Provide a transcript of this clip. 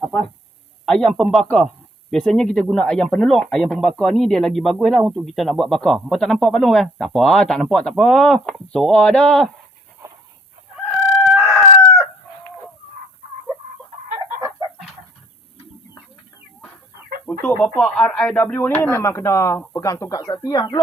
Apa? Ayam pembakar. Biasanya kita guna ayam peneluk. Ayam pembakar ni dia lagi bagus lah untuk kita nak buat bakar. Hampa tak nampak Pak Long kan? Tak apa, tak nampak tak apa. Suara dah. Untuk bapa RIW ni memang kena pegang tongkat sakti lah.